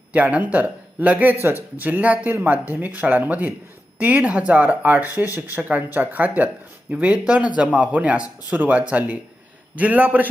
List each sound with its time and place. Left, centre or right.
0.1 s speech: right